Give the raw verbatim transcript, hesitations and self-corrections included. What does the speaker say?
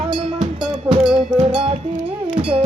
हनुमंत पुढे उभे राहती. जय.